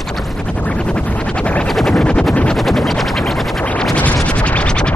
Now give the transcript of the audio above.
(no speech)